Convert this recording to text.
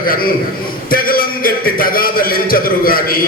తెగలం గట్టి తగాదలించదురు గాని.